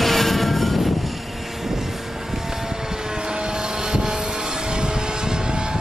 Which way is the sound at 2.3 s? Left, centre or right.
Centre.